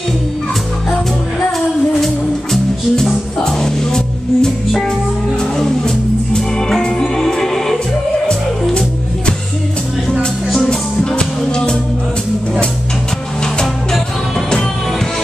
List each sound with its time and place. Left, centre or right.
2.5 s music: centre
10.7 s music: centre